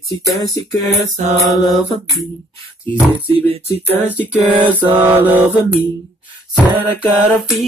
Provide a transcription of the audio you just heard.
Itsy thirsty girls all over me. These itsy bitsy thirsty girls all over me. Said I got a